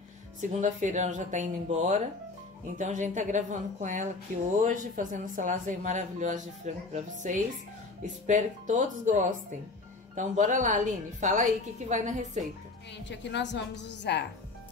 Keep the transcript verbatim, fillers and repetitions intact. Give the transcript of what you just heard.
Segunda-feira ela já tá indo embora. Então a gente tá gravando com ela aqui hoje, fazendo essa lasanha maravilhosa de frango pra vocês. Espero que todos gostem. Então bora lá, Aline, fala aí o que que vai na receita. Gente, aqui nós vamos usar